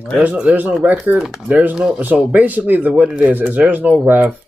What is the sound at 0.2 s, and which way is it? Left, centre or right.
Speech, right.